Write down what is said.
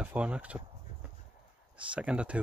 For an extra second or two.